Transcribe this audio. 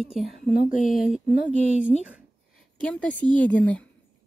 Многие из них кем-то съедены.